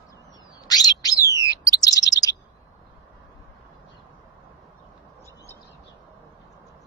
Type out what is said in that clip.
(no speech)